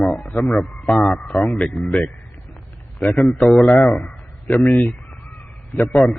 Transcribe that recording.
มาะสำหรับปากของเด็กๆ แต่ขั้นโตแล้วจะป้อน